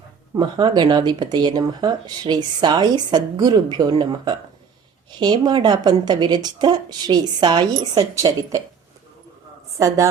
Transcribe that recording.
ಮಹಾಗಣಾಧಿಪತಯೇ ನಮಃ. ಶ್ರೀ ಸಾಯಿ ಸದ್ಗುರುಭ್ಯೋ ನಮಃ. ಹೇಮಾಡಪಂತ ವಿರಚಿತ ಶ್ರೀ ಸಾಯಿ ಸಚ್ಚರಿತೆ. ಸದಾ.